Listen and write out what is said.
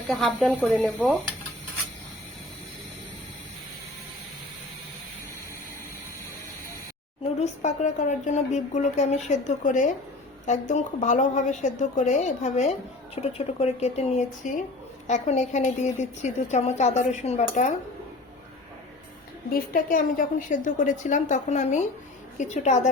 Half ডান করে নেব। Noodles pakora করার জন্য বিফগুলোকে আমি সেদ্ধ করে, একদম খুব ভালোভাবে সেদ্ধ করে এভাবে ছোট ছোট করে কেটে নিয়েছি। এখন এখানে দিয়ে দিচ্ছি 2 চামচ আদা রসুন বাটা। বিফটাকে আমি যখন সেদ্ধ করেছিলাম তখন আমি কিছুটা আদা